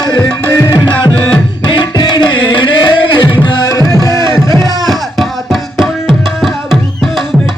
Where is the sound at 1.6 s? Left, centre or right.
Left.